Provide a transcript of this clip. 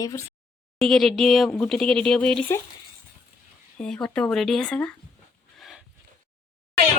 দিকে রেডি হয়ে গুটু দিকে রেডি হয়ে বেরিয়েছে, কর্তাবাবু রেডি হয়েছে গা।